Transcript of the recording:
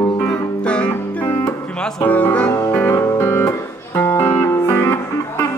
Que massa.